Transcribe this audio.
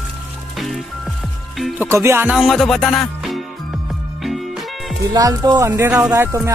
तो कभी आना होगा तो बताना। फिलहाल तो अंधेरा हो रहा है तो मैं।